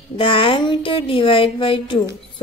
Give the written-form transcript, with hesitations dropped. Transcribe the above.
Diameter divided by 2.